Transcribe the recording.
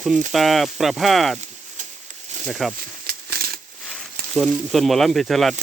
คุณตาประภาสนะครับ ส่วนหมอลำเพชรรัตน์